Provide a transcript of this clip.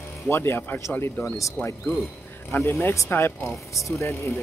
What they have actually done is quite good. And the next type of student in the